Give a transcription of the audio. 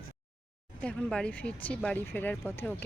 তো এখন বাড়ি ফিরছি, বাড়ি ফেরার পথে ওকে।